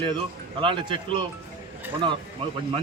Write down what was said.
లేదు. అలాంటి చెక్కులు మన.